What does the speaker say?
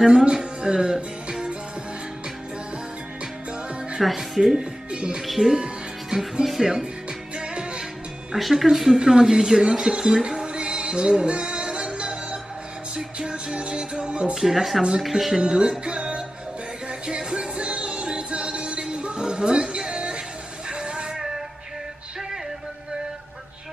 Vraiment passé, ok, c'est en français, hein. À chacun son plan individuellement, c'est cool. Oh. Ok, là ça monte crescendo. Oh.